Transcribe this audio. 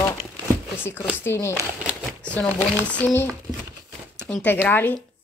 Questi crostini sono buonissimi, integrali.